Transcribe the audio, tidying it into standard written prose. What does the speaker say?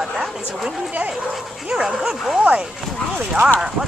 That is a windy day. You're a good boy. You really are. What